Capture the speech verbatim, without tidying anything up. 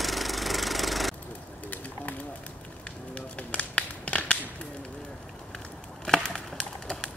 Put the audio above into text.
Yes, I did. He hung up. Hung up on the chandelier.